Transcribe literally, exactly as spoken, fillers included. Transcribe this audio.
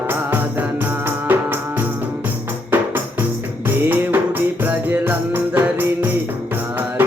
ఆరాధన. దేవుడి ప్రజలందరినీ.